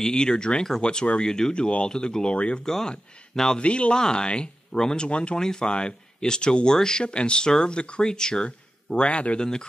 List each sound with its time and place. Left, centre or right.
0.0 s speech: centre
2.6 s speech: centre
3.5 s speech: left
5.4 s speech: centre
8.5 s speech: left
9.4 s speech: centre